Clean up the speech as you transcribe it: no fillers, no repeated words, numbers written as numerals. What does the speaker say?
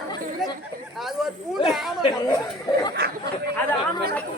அது ஒரு பூண்டு ஆமா. அது ஆமா.